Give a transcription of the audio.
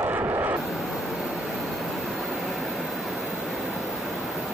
(no speech)